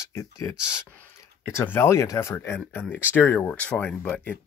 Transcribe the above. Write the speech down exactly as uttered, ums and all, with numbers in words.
It, it's, it's a valiant effort, and, and the exterior works fine, but it